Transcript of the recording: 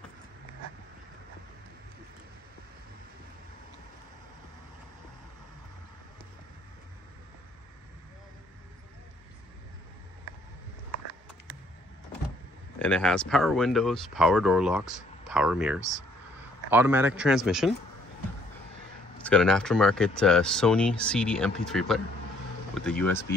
And it has power windows, power door locks, power mirrors, automatic transmission. It's got an aftermarket Sony CD MP3 player with the USB.